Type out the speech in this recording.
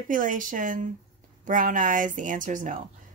Manipulation, brown eyes, the answer is no.